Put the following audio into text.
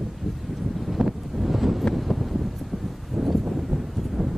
(no speech)